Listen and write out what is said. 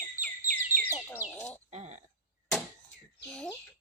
ใส่ตรงนี้ อ่า